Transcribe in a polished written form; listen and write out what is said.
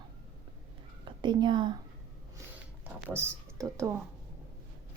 Kati niya. Tapos, ito to.